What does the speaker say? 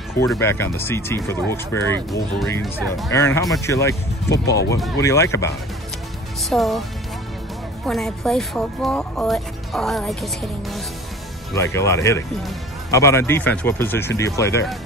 Quarterback on the C team for the Wilkes-Barre Wolverines. Aaron, how much you like football? What do you like about it? So, when I play football, all I like is hitting those. You like a lot of hitting? Mm-hmm. How about on defense? What position do you play there?